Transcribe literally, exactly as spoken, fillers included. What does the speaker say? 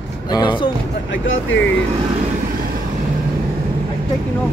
I got some. I, I got the. I taking off.